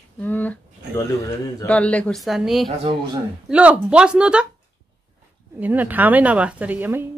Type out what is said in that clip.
डल्ले खुर्सानी। लो बस्नु त। हेर्न ठाउँमै नभए जस्तो। यमै।